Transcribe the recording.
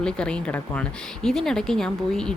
കറിയും കിടക്കുവാണ്. ഇതിനിടയ്ക്ക് ഞാൻ പോയി.